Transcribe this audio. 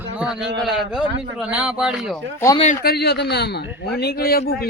ન નીકળે ગયો મિત્રો, ના પાડ્યો. કોમેન્ટ કરજો તમે આમાં, હું નીકળી શકું કે.